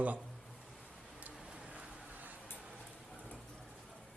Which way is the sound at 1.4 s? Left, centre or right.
Right.